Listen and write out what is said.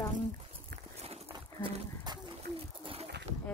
Lang.